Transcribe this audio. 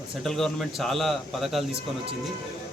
Central government చాలా పథకాలు తీసుకొని వచ్చింది.